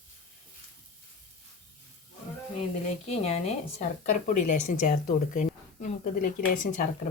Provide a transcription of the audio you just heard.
ഇനി ഇതിലേക്ക് ഞാൻ ശർക്കരപ്പൊടി ലേശം ചേർത്ത് കൊടുക്കുക. നമുക്കിതിലേക്ക് ലേശം ശർക്കര.